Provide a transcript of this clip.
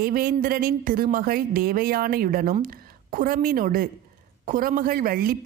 தேவேந்திரனின் Thirumagal தேவயானையுடனும் குரமினொடு குரமகள் Valli.